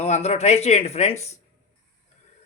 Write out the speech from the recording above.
అందరూ ట్రై చేయండి ఫ్రెండ్స్.